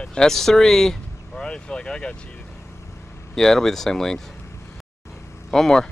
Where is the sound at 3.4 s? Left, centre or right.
Centre.